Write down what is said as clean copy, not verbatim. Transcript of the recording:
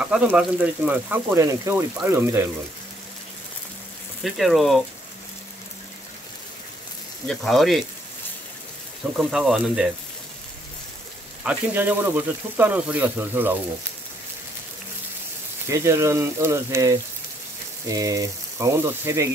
아까도 말씀드렸지만 산골에는 겨울이 빨리 옵니다, 여러분. 실제로 이제 가을이 성큼 다가왔는데 아침 저녁으로 벌써 춥다는 소리가 슬슬 나오고, 계절은 어느새 강원도 태백.